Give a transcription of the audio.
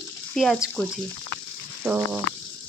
পেঁয়াজ কুচি। তো।